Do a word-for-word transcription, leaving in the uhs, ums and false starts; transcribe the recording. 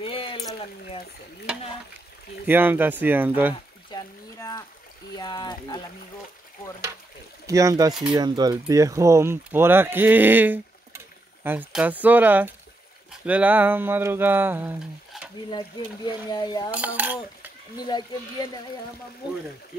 La amiga Celina. ¿Qué anda haciendo? A Yanira y a, al amigo Cortés. ¿Qué anda haciendo el viejón por aquí? A estas horas de la madrugada. Mira quién viene allá, mamá. Mira quién viene allá, mamá.